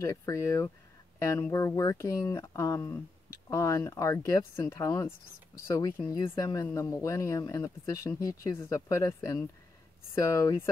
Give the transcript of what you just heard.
For you, and we're working on our gifts and talents so we can use them in the millennium and the position he chooses to put us in. So he said.